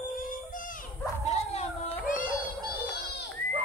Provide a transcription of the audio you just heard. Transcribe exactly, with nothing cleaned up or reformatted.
¿Qué, mi amor?